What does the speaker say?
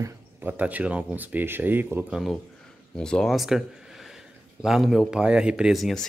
Pra tá tirando alguns peixes aí, colocando uns Oscar. Lá no meu pai a represinha.